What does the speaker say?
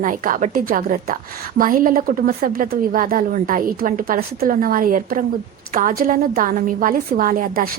కాబట్టి జాగ్రత్త. మహిళల కుటుంబ సభ్యులతో వివాదాలు ఉంటాయి. ఇటువంటి పరిస్థితుల్లో ఉన్న వారు ఎరుపు రంగు గాజులను దానం ఇవ్వాలి. శివాలయ దర్శనం.